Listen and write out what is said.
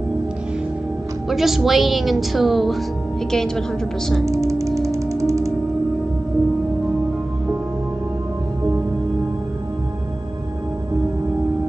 We're just waiting until it gains 100%.